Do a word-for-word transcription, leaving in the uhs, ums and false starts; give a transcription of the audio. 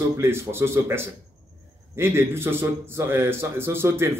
So place for so so person. He dey do so so so, uh, so, so, so thing.